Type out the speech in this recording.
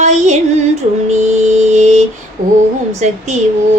என்றும் நீயே. ஓம் சக்தி.